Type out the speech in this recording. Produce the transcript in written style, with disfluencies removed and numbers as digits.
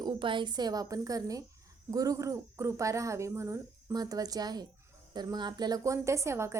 उपाय सेवा पण करणे गुरुकृपा राहावे म्हणून महत्त्वाचे आहे. तर मग आपल्याला कोणत्या सेवा.